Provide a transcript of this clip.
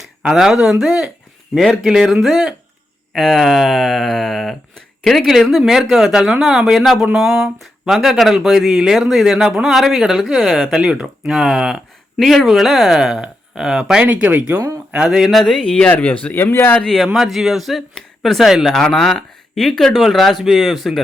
அதாவது வந்து மேற்கிலிருந்து கிழக்கிலிருந்து மேற்க தள்ளணும்னா நம்ம என்ன பண்ணோம்? வங்கக்கடல் பகுதியிலேருந்து இது என்ன பண்ணும்? அரபிக்கடலுக்கு தள்ளி விட்டுரும். நிகழ்வுகளை பயணிக்க வைக்கும். அது என்னது? ER waves. MRG waves பெருசாக இல்லை. ஆனால் ஈக்குவட்டோரியல் ராஸ்பி வேவ்ஸுங்கிற.